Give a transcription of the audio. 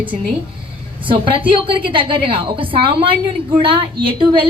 వచ్చింది. సో ప్రతి ఒక్కరికి దగ్గరగా ఒక సామాన్యునికి కూడా ఎటు.